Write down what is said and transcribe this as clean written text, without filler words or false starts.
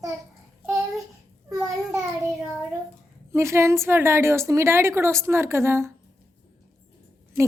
ఏమి మన డాడీ రాడు? మీ ఫ్రెండ్స్ వాళ్ళ డాడీ వస్తుంది, మీ డాడీ కూడా వస్తున్నారు కదా.